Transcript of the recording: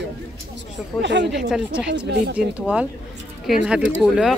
شوفوا جايين حتى لتحت باليدين طوال. كاين هاد ال couleur.